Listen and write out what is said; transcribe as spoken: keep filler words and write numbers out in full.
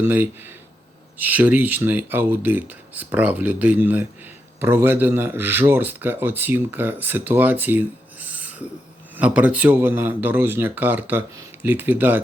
Щорічний аудит з прав людини, проведена жорстка оцінка ситуації, напрацьована дорожня карта ліквідації.